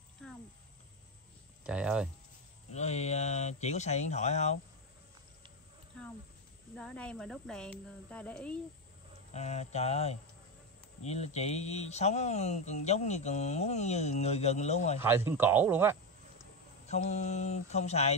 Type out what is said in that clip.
Không. Trời ơi. Rồi chị có xài điện thoại không? Không. Ở đây mà đốt đèn người ta để ý. À, trời ơi. Vậy là chị sống giống như còn muốn như người rừng luôn rồi. Thời thiên cổ luôn á. Không xài.